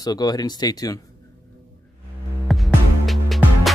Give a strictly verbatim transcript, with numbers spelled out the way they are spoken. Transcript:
So go ahead and stay tuned.